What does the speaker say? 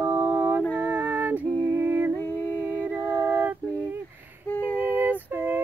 Own hand he leadeth me, his